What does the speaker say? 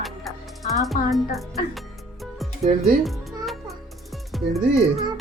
అంట ఆ పాంట. ఏంటిది? ఏంటిది?